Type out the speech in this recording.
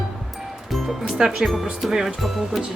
Wystarczy je po prostu wyjąć po pół godzinie.